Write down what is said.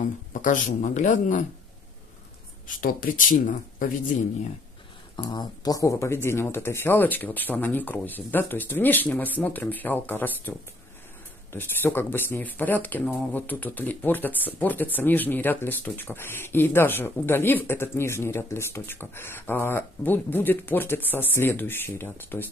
Покажу наглядно, что причина поведения, плохого поведения вот этой фиалочки, вот что она некрозит, да, то есть внешне мы смотрим, фиалка растет. То есть все как бы с ней в порядке, но вот тут вот портится нижний ряд листочков. И даже удалив этот нижний ряд листочков, будет портиться следующий ряд. То есть